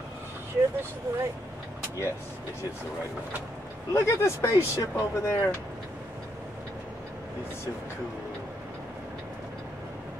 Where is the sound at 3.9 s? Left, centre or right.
Left.